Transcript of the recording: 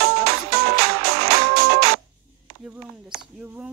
You ruined this. You ruined.